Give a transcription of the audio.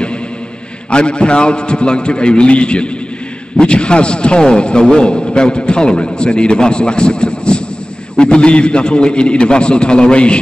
I'm proud to belong to a religion which has taught the world about tolerance and universal acceptance. We believe not only in universal toleration,